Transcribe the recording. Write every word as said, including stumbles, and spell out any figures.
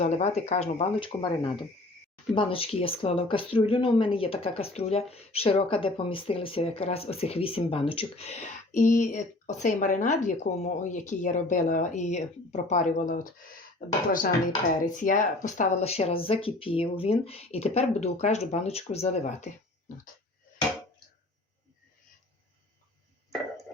Заливати кожну баночку маринадом. Баночки я склала в каструлю, ну, у мене є така каструля широка, де помістилися якраз оцих вісім баночок. І оцей маринад, якому, який я робила і пропарювала от баклажани і перець, я поставила ще раз, закипів він, і тепер буду у кожну баночку заливати. От.